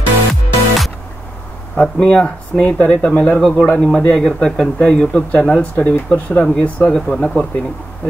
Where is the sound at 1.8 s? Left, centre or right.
Centre.